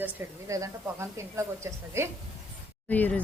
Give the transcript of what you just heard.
చేస్తాడు, లేదంటే పొగంతా ఇంట్లోకి వచ్చేస్తుంది. ఈరోజు.